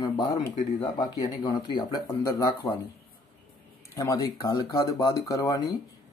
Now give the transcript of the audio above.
બહાર મૂકી દીધા, બાકી એની ગણતરી આપણે અંદર રાખવાની. એમાંથી ઘાલખાદ બાદ કરવાની.